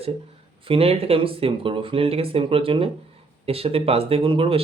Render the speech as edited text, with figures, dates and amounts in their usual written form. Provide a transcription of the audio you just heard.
ফিনাইলটাকে আমি সেম করবো। ফিনাইলটাকে সেম করার জন্য এর সাথে 5 দিয়ে গুণ করবো।